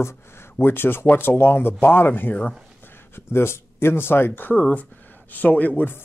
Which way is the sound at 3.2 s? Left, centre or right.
Left.